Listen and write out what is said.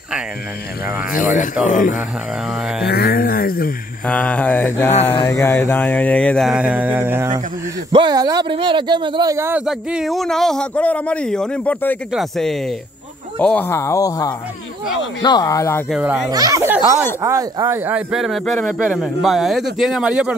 Ay, no, algo de todo. Voy a la primera que me traiga hasta aquí una hoja color amarillo, no importa de qué clase. Hoja, hoja. No, a la quebraron. Ay, ay, ay, ay, espéreme, espéreme, espéreme. Vaya, este tiene amarillo, pero